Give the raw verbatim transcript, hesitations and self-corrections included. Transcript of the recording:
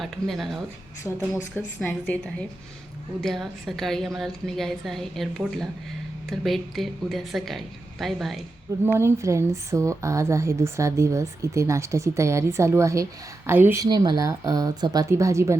पाठवून देणार आहोत. सो आता मोजकंच स्नॅक्स देत आहे. उद्या सकाळी आम्हाला निघायचं आहे एअरपोर्टला, तर भेटते उद्या सकाळी. Bye bye. Good morning friends. So आज आहे दुसरा दिवस. इथे नाश्त्याची तयारी चालू आहे. आयुषने मला अ, चपाती भाजी बन.